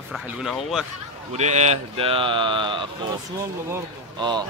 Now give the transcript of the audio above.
حلوين اهوت. وده إيه ده؟ اخوه. اسوان برضه. آه.